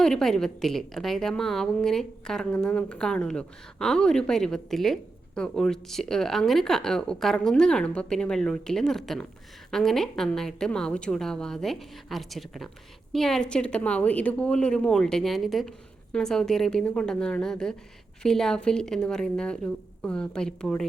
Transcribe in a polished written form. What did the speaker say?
ഒരു പരുവത്തിൽ, അതായത് ആ മാവിങ്ങനെ കറങ്ങുന്നത് നമുക്ക് കാണുമല്ലോ, ആ ഒരു പരുവത്തിൽ ഒഴിച്ച് അങ്ങനെ കറങ്ങുന്ന കാണുമ്പോൾ പിന്നെ വെള്ളമൊഴിക്കൽ നിർത്തണം. അങ്ങനെ നന്നായിട്ട് മാവ് ചൂടാവാതെ അരച്ചെടുക്കണം. ഇനി അരച്ചെടുത്ത മാവ് ഇതുപോലൊരു മോൾഡ്, ഞാനിത് സൗദി അറേബ്യയിൽ നിന്ന് കൊണ്ടുവന്നതാണ്. അത് ഫിലാഫിൽ എന്ന് പറയുന്ന ഒരു പരിപ്പുവട.